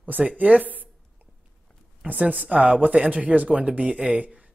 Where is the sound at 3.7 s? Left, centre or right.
Right.